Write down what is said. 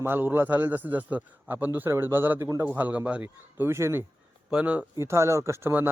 माल उरला चालेल जास्तीत जास्त, आपण दुसऱ्या वेळेस बाजारात विकून टाकू हलका भारी, तो विषय नाही. पण इथं आल्यावर कस्टमर.